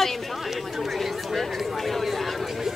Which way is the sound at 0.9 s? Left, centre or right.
Centre.